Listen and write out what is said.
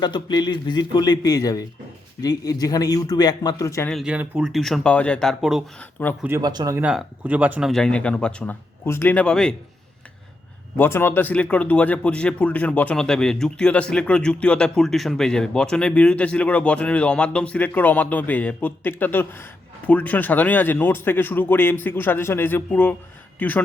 তো play list visit করলেই পেয়ে যাবে, যেখানে ইউটিউবে একমাত্র চ্যানেল যেখানে ফুল টিউশন পাওয়া যায়। তারপরেও তোমরা খুঁজে পাচ্ছ না কিনা, খুঁজে পাচ্ছ না, আমি জানি না কেন পাচ্ছ না, খুঁজলেই না পাবে। বচন অধ্যায় সিলেক্ট করো, 2025-এ ফুল টিউশন বচন অধ্যায় পেয়ে যাবে। যুক্তি অধ্যায় সিলেক্ট করো, যুক্তি অধ্যায় ফুল টিউশন পেয়ে যাবে। বচনের বিরোধিতা সিলেক্ট করো, বচনের বিরোধিতা। অমাধ্যম সিলেক্ট করো, অমাধ্যমে পেয়ে যাবে। প্রত্যেকটা তো ফুল টিউশন সাজানোই আছে, নোটস থেকে শুরু করে এমসিকিউ সাজেশন এসে পুরো টিউশন।